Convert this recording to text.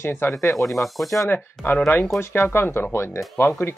新されております。こちらね、LINE 公式アカウントの方にね、ワンクリッ